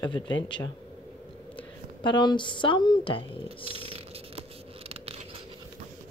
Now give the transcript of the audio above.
Of adventure. But on some days.